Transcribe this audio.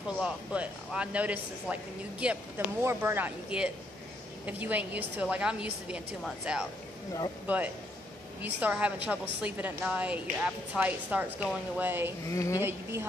Pull off. But I notice is like when you get, the more burnout you get, if you ain't used to it, like I'm used to being 2 months out. No. But you start having trouble sleeping at night, your appetite starts going away. You know, you be